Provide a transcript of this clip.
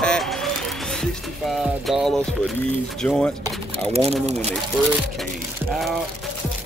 Pack, $65 for these joints. I wanted them when they first came out.